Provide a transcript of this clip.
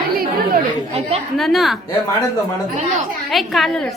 ನಾನು. ಏ, ಮಾಡಿದ್ಲು ಮಾಡಿದ್ಲು. ಏಯ್, ಕಾಲಲ್ಲಿ.